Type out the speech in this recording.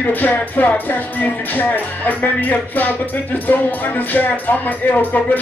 Peter Pan, try catch me if you can. And many have tried, but they just don't understand. I'm an ill gorilla.